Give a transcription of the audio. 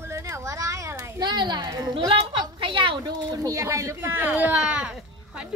เลยเนี่ยว่าได้อะไร ได้อะไร หนูลองแบบเขย่าดูมีอะไรหรือเปล่า เกลือ